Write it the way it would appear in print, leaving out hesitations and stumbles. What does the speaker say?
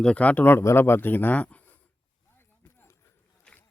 இந்த காட்டினோட விலை பார்த்தீங்கன்னா.